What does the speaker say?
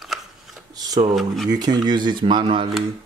So you can use it manually.